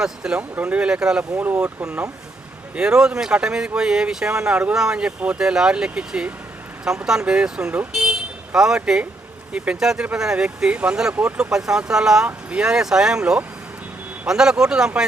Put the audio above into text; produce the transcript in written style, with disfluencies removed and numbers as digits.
స్థితిలో 2000 ఎకరాల భూములు పోగొట్టుకున్నాం. ఏ రోజు మేము కట్ట మీదకి పోయి ఏ విషయమన్నా అడుగుదామని చెప్పి పోతే లారీలు ఎక్కించి చంపుతాను బెదిరిస్తుండు. కాబట్టి ఈ పెంచాల తిరుపతి అనే వ్యక్తి వందల కోట్లు 10 సంవత్సరాల బీఆర్ఎస్ హయాంలో వందల కోట్లు.